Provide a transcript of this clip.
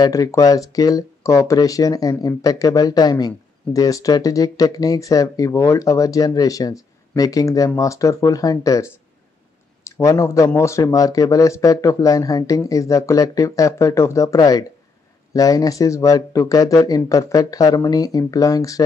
That require skill, cooperation, and impeccable timing. Their strategic techniques have evolved over generations, making them masterful hunters. One of the most remarkable aspects of lion hunting is the collective effort of the pride. Lionesses work together in perfect harmony, employing